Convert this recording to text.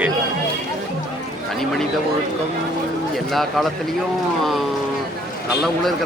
தனி மனித ஒழுக்கம் எல்லா காலத்துலேயும் நல்லவங்களும்.